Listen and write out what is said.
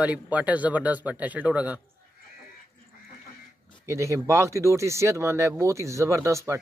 वाली पट है, ज़बरदस्त पट है। चलो रखा, ये देखें, भागती दौड़ती सेहतमंद है, बहुत ही ज़बरदस्त पट।